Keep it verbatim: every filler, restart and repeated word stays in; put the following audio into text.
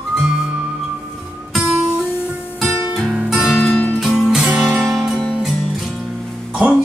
今